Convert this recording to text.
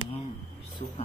Ayan. Super.